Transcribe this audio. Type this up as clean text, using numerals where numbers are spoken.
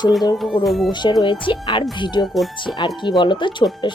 সুন্দর করে বসে রয়েছি আর ভিডিও করছি। আর কি বলতো, ছোট্ট।